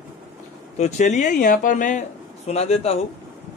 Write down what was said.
तो चलिए यहाँ पर मैं सुना देता हूँ।